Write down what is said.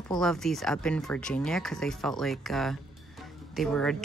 Couple of these up in Virginia because I felt like they were.